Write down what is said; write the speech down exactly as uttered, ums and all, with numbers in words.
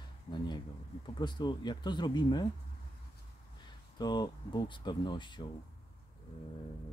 na Niego. I po prostu jak to zrobimy, to Bóg z pewnością